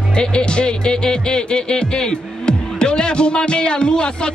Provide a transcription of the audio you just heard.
Ei, ei, ei, ei, ei, ei, ei, ei, ei. Eu levo uma meia lua, só.